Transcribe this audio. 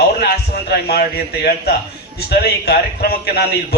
ಅವ್ರನ್ನ ಆಶೀರ್ವಂತರಾಗಿ ಮಾಡಿ ಅಂತ ಹೇಳ್ತಾ, ಇಷ್ಟರಲ್ಲಿ ಈ ಕಾರ್ಯಕ್ರಮಕ್ಕೆ ನಾನು ಇಲ್ಲಿ.